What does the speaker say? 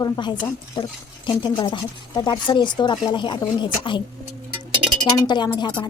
करून पाहायचं तर थेंब थेंब गळत आहे. तर दाटसर येस्तोवर आपल्याला हे आटवून घ्यायचं आहे. यानंतर यामध्ये आपण.